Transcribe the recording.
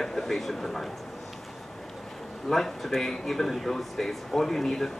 The patient alive. Like today, even in those days, all you needed